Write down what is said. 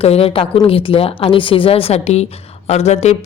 कैऱ्या टाकून घेतल्या आणि शिजायसाठी अर्धा ते.